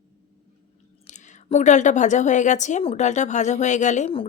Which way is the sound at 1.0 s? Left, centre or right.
Left.